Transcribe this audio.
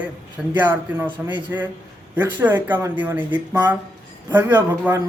સંધ્યા આરતીનો સમય છે. 151 દીવાની દીપમાળ, ભવ્ય ભગવાન.